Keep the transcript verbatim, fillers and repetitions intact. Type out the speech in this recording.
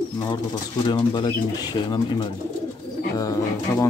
النهارده تصوير يمام بلدي مش يمام إمري. آه طبعا.